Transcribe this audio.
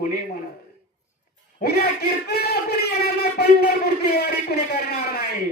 कुणी म्हणत उद्या कीर्तनाला कुणी येणार नाही, पंढरपूरची वारी कुणी करणार नाही.